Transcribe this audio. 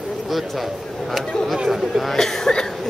Good time. Good time. Nice.